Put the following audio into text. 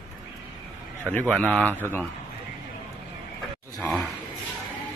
小旅馆呐，这种市场。